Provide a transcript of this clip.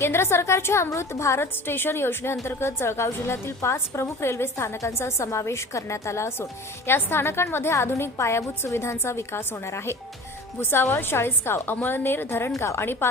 केंद्र सरकारच्या अमृत भारत स्टेशन योजनेअंतर्गत जळगाव जिल्ह्यातील पाच प्रमुख रेल्वे स्थानकांचा समावेश करण्यात आला असून या स्थानकांमध्ये आधुनिक पायाभूत सुविधांचा विकास होणार आहे. भुसावळ, चाळीसगाव, अमळनेर, धरणगाव आणि